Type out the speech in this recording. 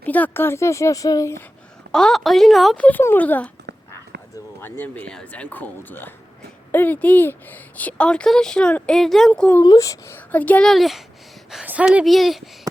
Bir dakika arkadaşlar, şöyle. Aa Ali, ne yapıyorsun burada? Adamım, annem beni evden kovdu. Öyle değil. Arkadaşlar evden kovulmuş. Hadi gel Ali. Sen de bir yere.